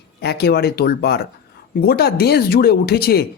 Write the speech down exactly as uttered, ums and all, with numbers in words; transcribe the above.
একেবারে তোলপাড়। গোটা দেশ জুড়ে উঠেছে।